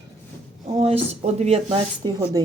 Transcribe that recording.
Ось о 19 годині.